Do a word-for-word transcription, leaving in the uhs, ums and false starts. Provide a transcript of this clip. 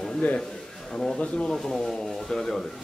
で、あの私どものこのお寺ではですね。